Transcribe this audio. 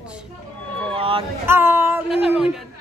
Vlog.